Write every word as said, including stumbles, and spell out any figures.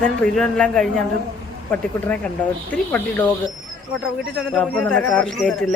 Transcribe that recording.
Treatment എല്ലാം കഴിഞ്ഞാണ്ട് പട്ടിക്കുട്ടനെ കണ്ടോ? ഒത്തിരി പട്ടി ഡോഗ്. അപ്പോൾ നമ്മുടെ കാറിൽ കയറ്റില്ല.